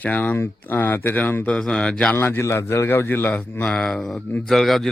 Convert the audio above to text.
त्याच्यानंतर जालना जिल्हा, जळगाव जिल्हा.